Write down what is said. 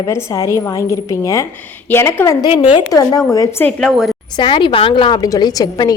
பேர் சாரீ வாங்கியிருப்பீங்க. எனக்கு வந்து நேற்று வந்து அவங்க வெப்சைட்டில் ஒரு சாரீ வாங்கலாம் அப்படின்னு சொல்லி செக் பண்ணி.